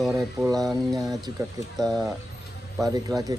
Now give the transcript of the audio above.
Sore pulangnya juga kita balik lagi.